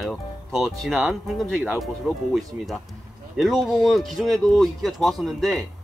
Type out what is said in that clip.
더 진한 황금색이 나올 것으로 보고 있습니다. 옐로우봉은 기존에도 인기가 좋았었는데.